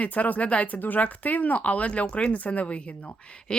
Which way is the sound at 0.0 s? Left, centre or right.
Left.